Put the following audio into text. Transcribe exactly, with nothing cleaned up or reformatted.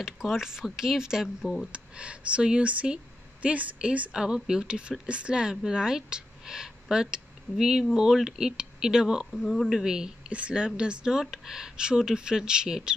And God forgive them both. So you see, this is our beautiful Islam, right? But we mold it in our own way. Islam does not show differentiate.